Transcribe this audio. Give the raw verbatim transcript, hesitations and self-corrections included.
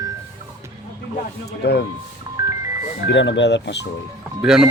এটা বিরানব্বই হাজার পাঁচশো ভাই। বিরানব্বই।